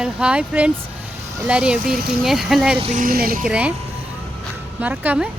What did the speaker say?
Hi friends, எல்லோரும் எப்படி இருக்கீங்க? நல்லா இருப்பீங்கன்னு நினைக்கிறேன். மறக்காமல்.